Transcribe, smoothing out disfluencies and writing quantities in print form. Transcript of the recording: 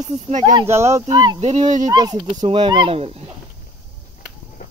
না কেন জ্বালাও, তুই দেরি হয়ে যেতেছিস তো সময় ম্যাডামের।